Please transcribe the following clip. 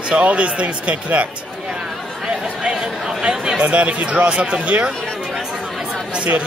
So all these things can connect. And then if you draw something here, see it.